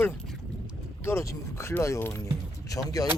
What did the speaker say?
떨어지면 큰일 나요, 형님. 전기 아이고.